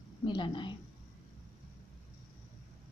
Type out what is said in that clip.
मिलाना है।